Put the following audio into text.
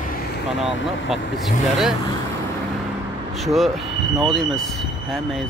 Kanalini подписчик lari. Shu nima deymiz, hammangiz.